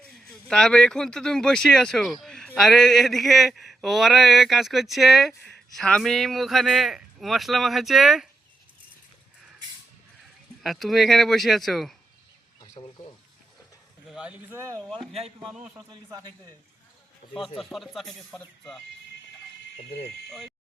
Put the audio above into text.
তারপর এখন তো তুমি বসেই আছো। আর এদিকে ওরা কাজ করছে, শামিম ওখানে মশলা মাখাচ্ছে, আর তুমি এখানে বসে আছো। ভিআইপি মানুষ, চা খাইতে, সরের চা খাইতে, সরের চা।